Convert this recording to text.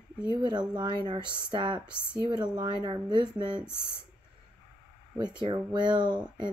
You would align our steps, you would align our movements with your will and